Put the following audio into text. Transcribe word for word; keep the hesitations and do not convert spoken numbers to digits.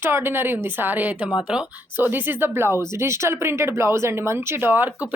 Ordinary ఉంది శారీ అయితే మాత్రం. So this is the blouse, digital printed blouse అండి. మంచి డార్క్.